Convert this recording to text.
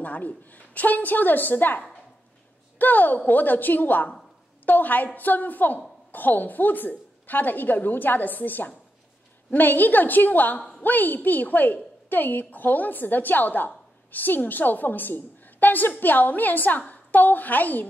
哪里？春秋的时代，各国的君王都还尊奉孔夫子他的一个儒家的思想。每一个君王未必会对于孔子的教导信受奉行，但是表面上都还以。